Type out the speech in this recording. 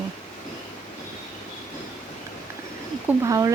খুব ভালো।